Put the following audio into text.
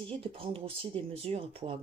Essayez de prendre aussi des mesures pour.